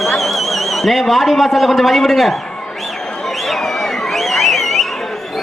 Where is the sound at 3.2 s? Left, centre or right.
Centre.